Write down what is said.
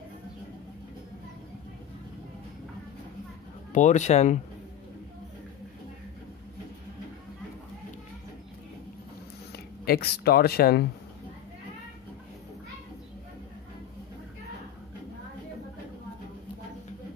Portion, extortion.